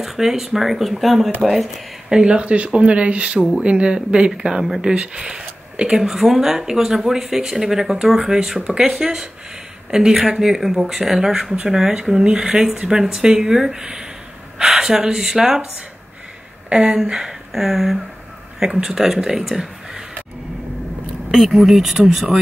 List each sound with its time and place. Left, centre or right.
0.0 s speech: centre
16.6 s speech: centre
21.3 s speech: centre